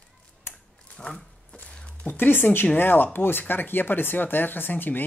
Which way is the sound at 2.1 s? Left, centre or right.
Left.